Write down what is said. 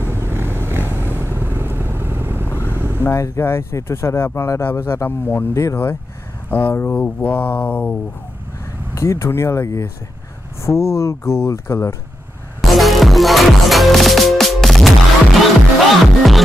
Nice গাইছ, এইটো চাইডে আপোনালোকে দেখা পাইছে এটা মন্দিৰ হয় আৰু ৱাও, কি ধুনীয়া লাগি আছে, ফুল গ'ল্ড কালাৰ।